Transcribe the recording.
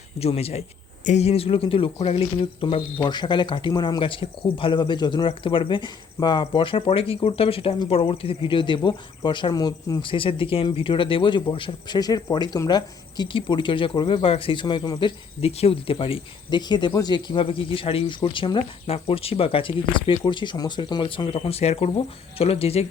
জমে যায়। এই জিনিসগুলো কিন্তু লক্ষ্য রাখলে কিন্তু তোমরা বর্ষাকালে কাটিমন আম গাছকে খুব ভালোভাবে যত্ন রাখতে পারবে। বা বর্ষার পরে কী করতে হবে সেটা আমি পরবর্তীতে ভিডিও দেবো। বর্ষার শেষের দিকে আমি ভিডিওটা দেবো যে বর্ষার শেষের পরেই তোমরা কী কী পরিচর্যা করবে, বা সেই সময় তোমাদের দেখিয়েও দিতে পারি, দেখিয়ে দেবো যে কীভাবে কী কী সার ইউজ করছি আমরা না করছি, বা গাছে কী কী স্প্রে করছি, সমস্ত তোমাদের সঙ্গে তখন শেয়ার করবো। চলো যে যে।